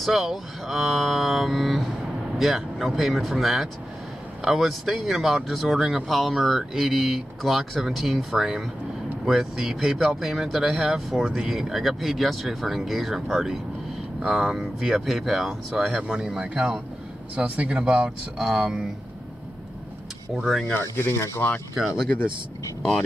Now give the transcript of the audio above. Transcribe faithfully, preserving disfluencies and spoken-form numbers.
So, um, yeah, no payment from that. I was thinking about just ordering a Polymer eighty Glock seventeen frame with the PayPal payment that I have for the, I got paid yesterday for an engagement party, um, via PayPal, so I have money in my account. So I was thinking about, um, ordering, uh, getting a Glock, uh, look at this audio.